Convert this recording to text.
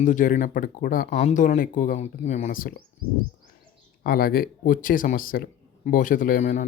జరిగినప్పటికి కూడా ఆందోళన ఎక్కువగా ఉంటుంది మీ మనస్సులో. అలాగే వచ్చే సమస్యలు భవిష్యత్తులో ఏమైనా.